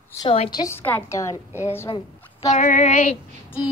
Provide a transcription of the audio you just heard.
So I just got done. It is 1:30.